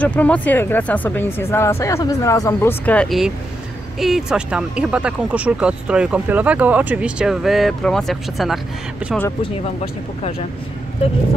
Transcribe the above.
Że promocję Gracjan sobie nic nie znalazł, a ja sobie znalazłam bluzkę i coś tam. I chyba taką koszulkę od stroju kąpielowego, oczywiście w promocjach, przecenach. Być może później Wam właśnie pokażę. Także co?